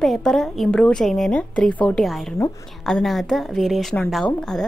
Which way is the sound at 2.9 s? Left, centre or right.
Centre.